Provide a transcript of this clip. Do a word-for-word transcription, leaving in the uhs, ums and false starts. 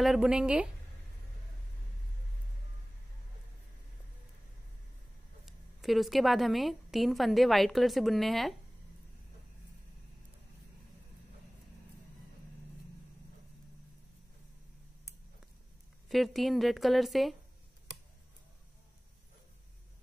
Colour बुनेंगे। फिर उसके बाद हमें तीन फंदे वाइट कलर से बुनने हैं। फिर तीन रेड कलर से।